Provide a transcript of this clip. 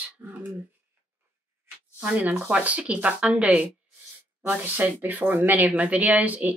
Finding them quite sticky, but Undeux, like I said before in many of my videos, it